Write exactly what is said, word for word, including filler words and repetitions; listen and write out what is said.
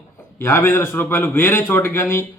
యాభై ఐదు లక్షల రూపాయలు వేరే చోటకి కానీ.